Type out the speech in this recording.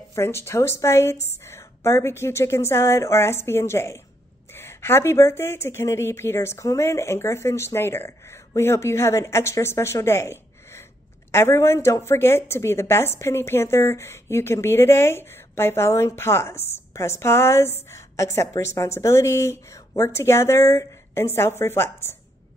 French toast bites, barbecue chicken salad, or SB&J. Happy birthday to Kennedy Peters Coleman and Griffin Schneider. We hope you have an extra special day. Everyone, don't forget to be the best Penny Panther you can be today by following PAUSE. Press pause, accept responsibility, work together, and self-reflect.